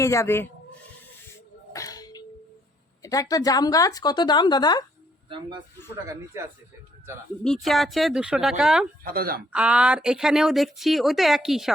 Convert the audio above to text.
যাবে। এটা একটা জাম গাছ, কত দাম দাদা? জাম গাছ 200 টাকা, নিচে আছে চারা। নিচে আছে 200 টাকা। সাদা জাম। আর এখানেও দেখছি ওই তো একই সব।